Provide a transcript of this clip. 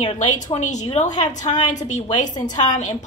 Your late 20s, you don't have time to be wasting time and